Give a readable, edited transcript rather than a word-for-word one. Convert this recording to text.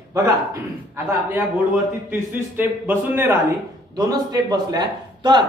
बघा, आता आपल्या या बोर्डवरती तिसरी स्टेप बसून नाही राहिली, दोनच स्टेप बसल्या. तर.